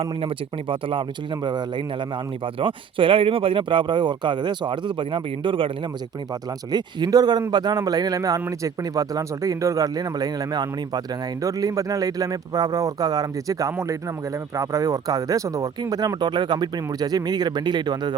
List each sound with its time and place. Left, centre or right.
0.3 s speech: right
6.7 s speech: right
11.4 s speech: right
15.8 s speech: right